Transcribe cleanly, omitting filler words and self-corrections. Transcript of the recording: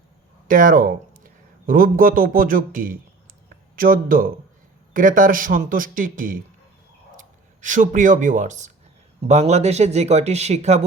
13, রূপগত উপযোগ কী? 14, ক্রেতার সন্তুষ্টি কী? সুপ্রিয় ভিউয়ার্স, বাংলাদেশে যে কয়টি শিক্ষা